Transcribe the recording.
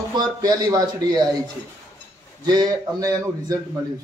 ઉપર પહેલી વાછડી આવી છે, જે અમને એનું રિઝલ્ટ મળ્યું છે.